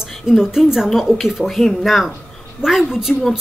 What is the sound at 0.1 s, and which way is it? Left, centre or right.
A woman's voice, centre.